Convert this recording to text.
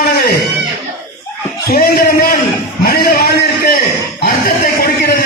சுதந்திரம் தான் மனித வாழ்விற்கு அர்த்தத்தை கொடுக்கிறது.